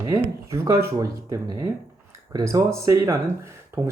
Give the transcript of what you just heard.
You가 주어이기 때문에. 그래서 say라는.